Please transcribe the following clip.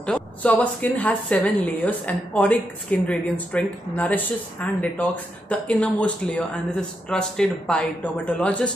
So our skin has 7 layers, and Auric Skin Radiance Drink nourishes and detox the innermost layer, and this is trusted by dermatologists.